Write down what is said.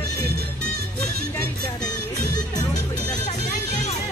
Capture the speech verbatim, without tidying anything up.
वो चिंगारी जा रही है।